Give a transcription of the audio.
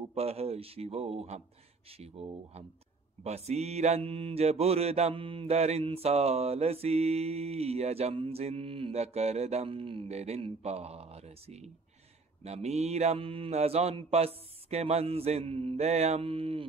शिवोहम शिवोहम। बसी रंज बुरदम दरिन सालसी अजम जिंद करदम दिन पारसी। नमीरम अज़ोन पस के मन जिंदयम।